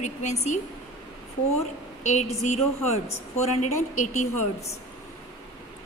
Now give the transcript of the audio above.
Frequency 480 hertz, 480 hertz.